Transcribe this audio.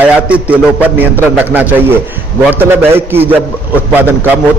आयातित तेलों पर नियंत्रण रखना चाहिए। गौरतलब है कि जब उत्पादन कम होता